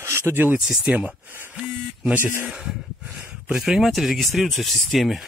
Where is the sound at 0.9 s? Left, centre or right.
Right.